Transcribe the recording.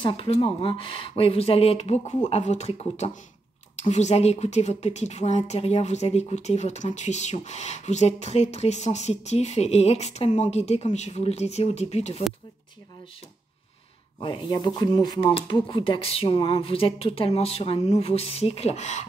Simplement, hein. Oui, vous allez être beaucoup à votre écoute, hein. Vous allez écouter votre petite voix intérieure, vous allez écouter votre intuition. Vous êtes très, très sensitif et extrêmement guidé, comme je vous le disais au début de votre tirage. Ouais, il y a beaucoup de mouvements, beaucoup d'actions, hein. Vous êtes totalement sur un nouveau cycle.